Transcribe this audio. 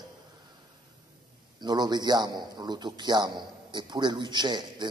Non lo vediamo, non lo tocchiamo, eppure Lui c'è.